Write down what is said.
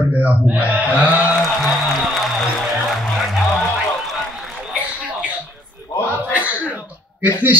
गया हूँ मैं। इतनी।